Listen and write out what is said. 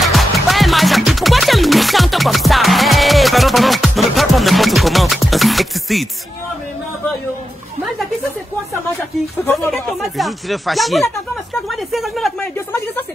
Ouais, Majaki, pourquoi tu es méchante comme ça? Hey, pardon, pardon, ne me parle pas n'importe comment. Insecticide. Majaki, ça c'est quoi ça, Majaki? Ça c'est quelle tomate ça? Je suis très fâché. Ça c'est.